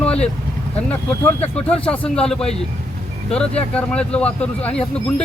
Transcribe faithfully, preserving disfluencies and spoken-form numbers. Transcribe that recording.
वाले त्यांना कठोरच्या कठोर शासन झालं पाहिजे, तरच या करमाळ्यातलं वातावरण आणि ह्यातनं गुंड.